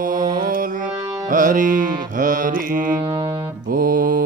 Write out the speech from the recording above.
Hari Hari बोल।